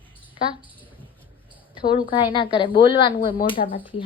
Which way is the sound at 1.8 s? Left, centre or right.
Centre.